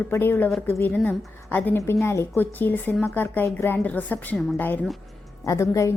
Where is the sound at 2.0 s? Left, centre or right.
Left.